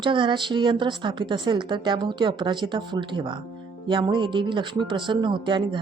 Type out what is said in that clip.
तुमच्या घरात श्रीयंत्र स्थापित असेल तर त्याभोवती अपराजिता फुल ठेवा. यामुळे देवी लक्ष्मी प्रसन्न होते आणि.